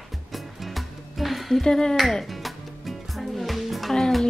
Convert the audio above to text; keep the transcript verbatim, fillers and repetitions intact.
We did it! Finally. Finally.